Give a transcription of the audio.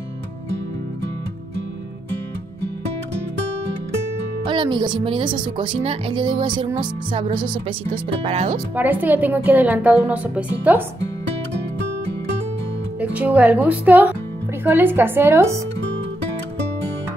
Hola amigos, bienvenidos a su cocina. El día de hoy voy a hacer unos sabrosos sopecitos preparados. Para esto ya tengo aquí adelantado unos sopecitos. Lechuga al gusto, frijoles caseros.